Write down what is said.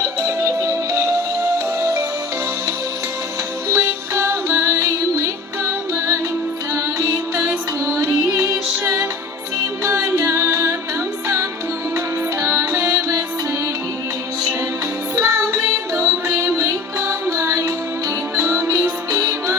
Миколай, Миколай, завітай скоріше, всім малятам в садку стане веселіше. Славний добрий Миколай, ми тобі співаємо.